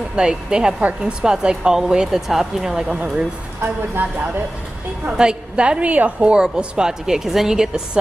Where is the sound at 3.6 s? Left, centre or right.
Right.